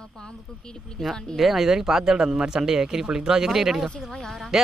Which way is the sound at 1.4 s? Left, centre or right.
Centre.